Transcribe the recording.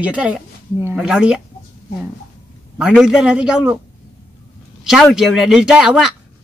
Về tới đây. Mà đi á. Mà đi tới đây tới cháu luôn. 6 chiều này đi tới ông á.